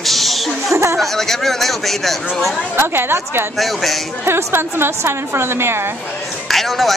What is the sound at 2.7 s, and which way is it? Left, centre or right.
Speech, right.